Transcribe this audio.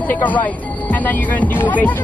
Take a right, and then you're going to do basically.